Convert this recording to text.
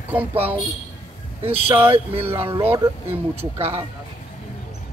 Kɔmpawnd insay mi landlɔd in motoka.